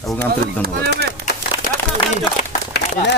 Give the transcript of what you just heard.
এবং আন্তরিক ধন্যবাদ।